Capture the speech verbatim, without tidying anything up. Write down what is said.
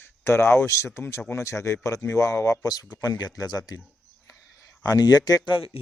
तर अवश्य तुमच्या कुणाच्या गाई परत मी वा वापस पण घेतल्या जातील. आणि एक एक.